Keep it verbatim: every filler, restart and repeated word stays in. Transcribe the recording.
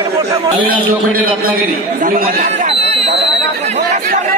Avinash Lokhande, Ratnagiri, blue मध्ये.